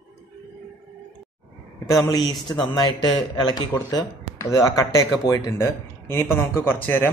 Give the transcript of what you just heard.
ഇപ്പോൾ നമ്മൾ ഈസ്റ്റ് നന്നായിട്ട് ഇളക്കി കൊടുത്ത് അത് ആ കട്ടയൊക്കെ പോയിട്ടുണ്ട്. ഇനിയിപ്പോൾ നമുക്ക് കുറച്ച് നേരം